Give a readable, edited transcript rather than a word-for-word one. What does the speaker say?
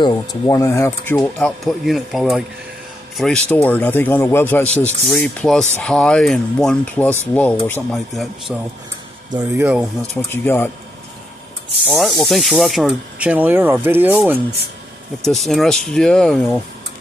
It's a 1.5 joule output unit, probably like 3 stored. I think on the website it says 3 plus high and 1 plus low or something like that. So there you go. That's what you got. All right. Well, thanks for watching our channel here and our video. And if this interested you, you know,